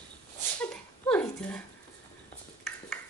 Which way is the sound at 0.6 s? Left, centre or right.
Centre.